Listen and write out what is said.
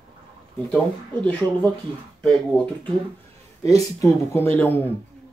Então eu deixo a luva aqui, pego o outro tubo. Esse tubo, como ele é um